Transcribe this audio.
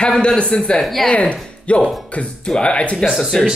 Haven't done it since then. Yeah. And yo, cause dude, I take that stuff seriously.